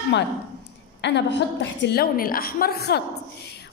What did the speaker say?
أحمر، أنا بحط تحت اللون الأحمر خط.